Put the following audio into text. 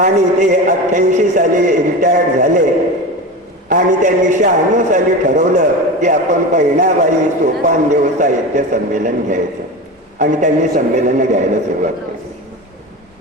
आणि ते 88 साली रिटायर्ड झाले आणि त्यांनी 96 साली ठरवलं की आपण बहिणाबाई सोपानदेव साहित्य संमेलन घ्यायचं आणि त्यांनी संमेलनं घ्यायला सुरुवात केली.